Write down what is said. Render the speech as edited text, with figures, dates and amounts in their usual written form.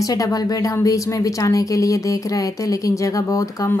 ऐसे double bed हम बीच में बिछाने के लिए देख रहे थे, लेकिन जगह बहुत कम।